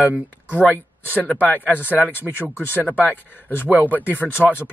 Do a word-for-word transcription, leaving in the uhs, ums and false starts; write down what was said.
Um, great centre-back. As I said, Alex Mitchell, good centre-back as well, but different types of